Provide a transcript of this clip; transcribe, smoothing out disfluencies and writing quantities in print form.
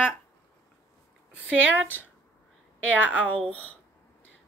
Fährt er auch.